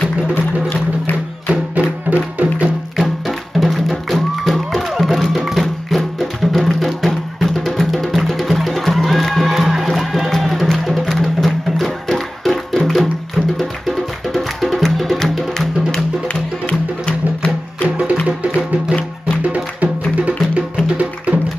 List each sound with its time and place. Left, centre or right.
0.3 s music: left
1.5 s music: right
3.0 s music: centre
16.6 s music: left
17.8 s music: right
19.4 s music: right